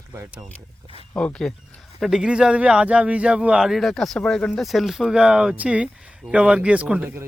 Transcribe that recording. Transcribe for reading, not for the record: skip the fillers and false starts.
బయట ఉంటాయి. ఓకే, అంటే డిగ్రీ చదివి ఆ జాబ్ ఈ జాబ్ ఆడిడ కష్టపడకుండా సెల్ఫ్గా వచ్చి ఇక్కడ వర్క్ చేసుకుంటే. దగ్గర.